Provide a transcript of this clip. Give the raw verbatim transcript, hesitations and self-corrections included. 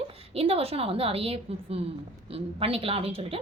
இந்த வருஷம் நான் வந்து அதையே பண்ணிக்கலாம் அப்படின்னு சொல்லிட்டு.